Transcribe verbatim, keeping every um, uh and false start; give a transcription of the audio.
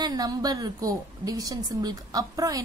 Number இருக்கோ division சிம்பிளுக்கு அப்புறம்.